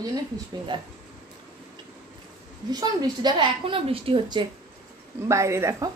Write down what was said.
জন্য fish finger. ভীষণ বৃষ্টি, দেখো এখনো বৃষ্টি হচ্ছে বাইরে, দেখো।